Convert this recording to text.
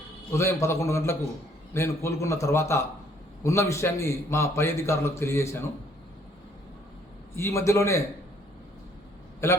ఉదయం 11 గంటలకు నేను కోలుకున్న తర్వాత ఉన్న విషయాన్ని మా పై అధికారులకు తెలియజేశాను. ఈ మధ్యలోనే.